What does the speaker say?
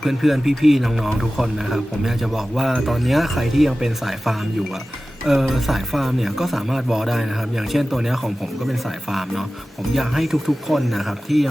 เพื่อนๆ พี่ๆ น้องๆ ทุกคนนะครับ ผมอยากจะบอกว่าตอนนี้ใครที่ยังเป็นสายฟาร์มอยู่อะสายฟาร์มเนี่ยก็สามารถ war ได้นะครับ อย่างเช่นตัวเนี้ยของผมก็เป็นสายฟาร์มเนาะผมอยากให้ทุกๆ คนนะครับที่